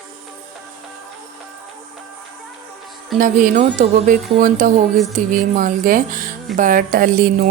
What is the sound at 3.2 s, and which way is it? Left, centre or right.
Speech, right.